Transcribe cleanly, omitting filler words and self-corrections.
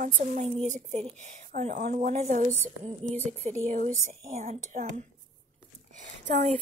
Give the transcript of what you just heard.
On some of my music video, on one of those music videos, and tell me if